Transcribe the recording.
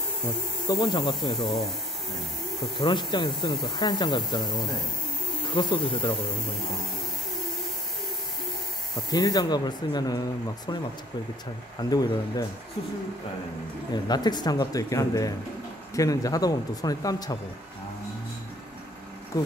뭐 써본 장갑 중에서 네. 그 결혼식장에서 쓰는 그 하얀 장갑 있잖아요. 네. 그거 써도 되더라고요, 보니까. 그러니까 비닐 장갑을 쓰면은 막 손에 막 자꾸 이렇게 잘 안 되고 이러는데, 수술, 네. 예, 라텍스 장갑도 있긴 한데, 걔는 이제 하다 보면 또 손에 땀 차고. 아. 그